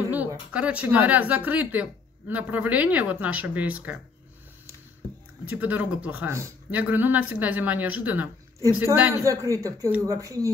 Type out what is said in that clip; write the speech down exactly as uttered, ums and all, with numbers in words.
Ну, короче говоря, закрыты направление, вот наше Бийское. Типа дорога плохая. Я говорю, ну, у нас всегда зима неожиданно. всегда И в не... закрыто, в Тёю вообще не.